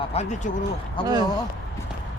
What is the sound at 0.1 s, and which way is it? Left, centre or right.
Speech, left.